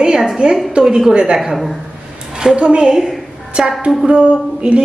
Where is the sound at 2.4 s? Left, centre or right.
Right.